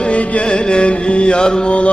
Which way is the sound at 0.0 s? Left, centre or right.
Left.